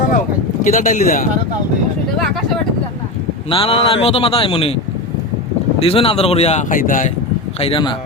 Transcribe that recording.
কিতার daily দা? না না না, আমি অত মাথা আইমনি দিছুন আদর করিয়া খাইতাই খাইরা না।